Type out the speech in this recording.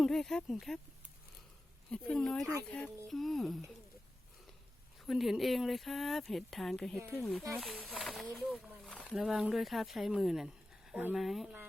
ด้วยครับครับ เห็ดผึ้งน้อยด้วยครับ คุณเห็นเองเลยครับ เห็ดถ่านกับเห็ดผึ้งนี่ครับ น่าจะอยู่แถวนี้ลูกมัน ระวังด้วยครับใช้มือนั่นหาไม้ มา